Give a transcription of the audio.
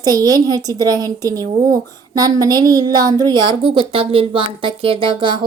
ಏನು ಹೇಳ್ತಿದ್ದೀರಾ ಹೆಂಡ್ತಿ ನೀವು? ನಾನು ಮನೇಲಿ ಇಲ್ಲ ಅಂದರೂ ಯಾರಿಗೂ ಗೊತ್ತಾಗ್ಲಿಲ್ವಾ ಅಂತ ಕೇಳಿದಾಗ.